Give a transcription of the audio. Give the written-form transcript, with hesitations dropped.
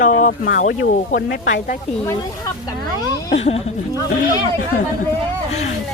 รอเหมาอยู่คนไม่ไปสักที ทับกันไหม